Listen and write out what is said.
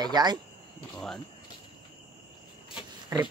Ay. One.